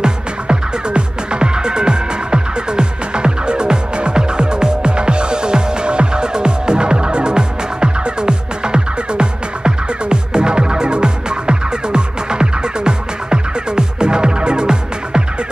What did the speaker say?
(no speech)